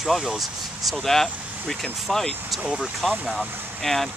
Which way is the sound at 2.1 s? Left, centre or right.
Centre.